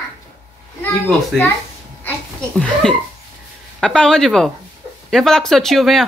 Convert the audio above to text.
E você? Vai pra onde, vó? Vem falar com seu tio, venha.